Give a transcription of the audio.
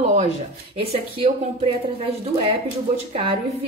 Loja. Esse aqui eu comprei através do app do Boticário e vi.